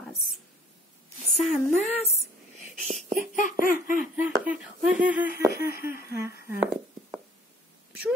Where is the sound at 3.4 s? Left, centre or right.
Left.